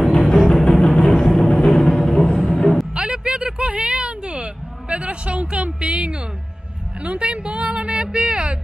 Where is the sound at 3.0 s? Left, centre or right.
Centre.